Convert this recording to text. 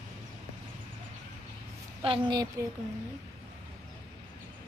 பாருங்க எப்படி இருக்குன்னு.